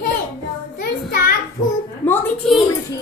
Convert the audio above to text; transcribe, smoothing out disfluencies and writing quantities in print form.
Hey, there's dog poop. Moldy cheese.